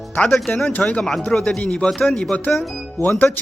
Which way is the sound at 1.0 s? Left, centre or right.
Centre.